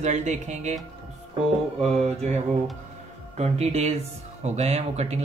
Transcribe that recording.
Result देखेंगे। उसको जो है वो 20 डेज़ हो गए हैं वो कटिंग।